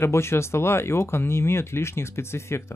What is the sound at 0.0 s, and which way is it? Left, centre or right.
Speech, left.